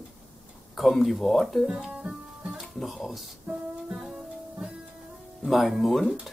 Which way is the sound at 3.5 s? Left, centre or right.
Centre.